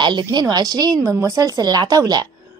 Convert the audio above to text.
ال22 من مسلسل العتاولة.